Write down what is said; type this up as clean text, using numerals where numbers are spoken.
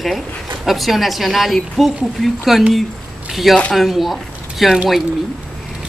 Option nationale est beaucoup plus connue qu'il y a un mois, qu'il y a un mois et demi.